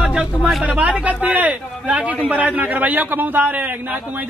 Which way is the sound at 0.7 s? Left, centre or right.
Right.